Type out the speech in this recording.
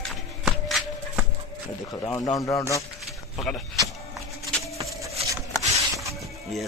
ये देखो, round round round round पकड़। ये।